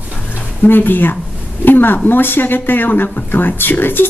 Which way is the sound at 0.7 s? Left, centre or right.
Left.